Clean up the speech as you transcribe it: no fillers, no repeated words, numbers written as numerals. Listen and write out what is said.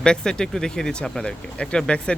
Back সাইডটা একটু দেখিয়ে দিচ্ছি আপনাদেরকে। একটা ব্যাক সাইড।